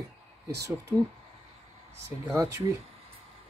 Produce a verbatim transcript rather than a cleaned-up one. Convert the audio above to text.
Et surtout, c'est gratuit.